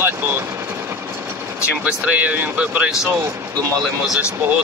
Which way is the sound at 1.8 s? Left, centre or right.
Centre.